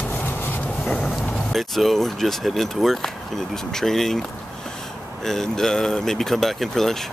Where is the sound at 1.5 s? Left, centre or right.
Centre.